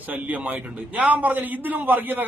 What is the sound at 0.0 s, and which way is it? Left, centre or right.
A man's voice, right.